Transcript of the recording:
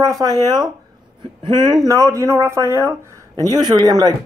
Raphael? No, do you know Raphael? And usually I'm like,